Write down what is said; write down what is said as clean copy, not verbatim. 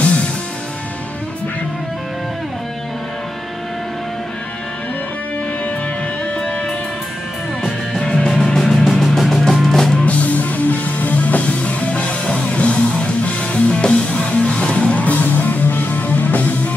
(no speech)